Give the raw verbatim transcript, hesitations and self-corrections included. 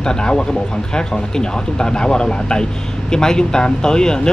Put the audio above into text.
Ta đảo qua cái bộ phận khác hoặc là cái nhỏ chúng ta đảo qua đảo lại, tại cái máy chúng ta nó tới nếu.